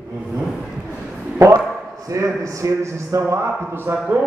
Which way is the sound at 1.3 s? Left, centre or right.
Right.